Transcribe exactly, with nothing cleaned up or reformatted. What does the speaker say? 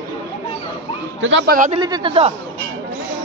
चाचा पैसा दे लीजिए चाचा।